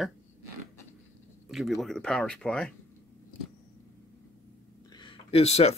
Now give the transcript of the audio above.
I'll give you a look at the power supply. It is set